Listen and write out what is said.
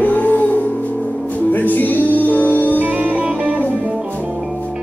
That you.